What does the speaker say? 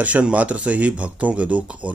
दर्शन मात्र से ही भक्तों के दुख और।